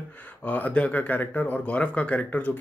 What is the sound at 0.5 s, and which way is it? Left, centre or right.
Speech, left.